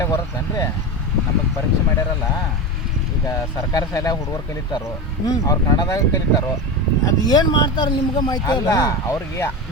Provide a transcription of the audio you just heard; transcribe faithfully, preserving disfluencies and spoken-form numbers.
ಬರುತ್ತೇನ್ರಿ ನಮಗೆ ಪರೀಕ್ಷೆ ಮಾಡ್ಯಾರಲ್ಲ, ಈಗ ಸರ್ಕಾರಿ ಶಾಲ್ಯಾಗ ಹುಡುಗರು ಕಲಿತಾರೋ, ಹ್ಮ್. ಅವ್ರು ಕನ್ನಡದಾಗ ಕಲಿತಾರೋ? ಅದು ಏನು ಮಾಡ್ತಾರೆ ನಿಮ್ಗೆ ಮಾಹಿತಿ? ಅಲ್ಲ, ಅವ್ರಿಗೆ.